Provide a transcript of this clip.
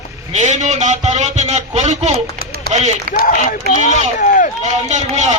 నేను, నా తర్వాత నా కొడుకు, మరి ఈ ఢిల్లీలో మరందరూ కూడా.